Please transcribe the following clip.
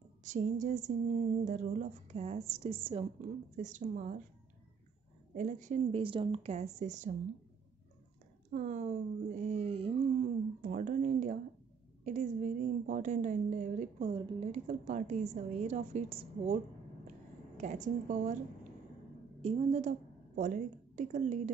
Changes in the role of caste system are election based on caste system. In modern India, it is very important, and every political party is aware of its vote catching power. Even though the political leader.